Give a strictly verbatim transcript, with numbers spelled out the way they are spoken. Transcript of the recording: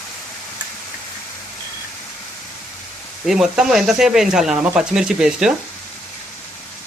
ఇది మొత్తం ఎంతసేపు వేయించాలి నానమ్మ పచ్చిమిర్చి పేస్ట్?